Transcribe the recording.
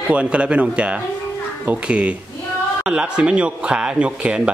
กวนกันแล้วพี่น้องจ๋า โอเค หลับสิมันยกขายกแขนบัด